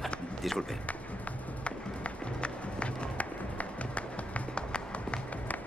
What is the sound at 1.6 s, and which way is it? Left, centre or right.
Music, left.